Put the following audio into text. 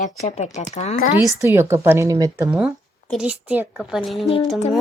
లక్ష్య పెట్టక, క్రీస్తు యొక్క పని నిమిత్తము, క్రీస్తు యొక్క పని నిమిత్తము.